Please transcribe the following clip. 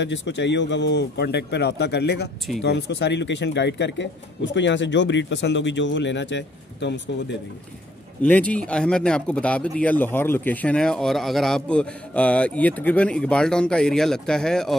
जिसको चाहिए होगा वो कांटेक्ट पर राब्ता कर लेगा, तो हम उसको सारी लोकेशन गाइड करके उसको यहाँ से जो ब्रीड पसंद होगी, जो वो लेना चाहे, तो हम उसको वो दे देंगे। ले जी, अहमद ने आपको बता भी दिया, लाहौर लोकेशन है। और अगर आप ये तकरीबन इकबाल टाउन का एरिया लगता है।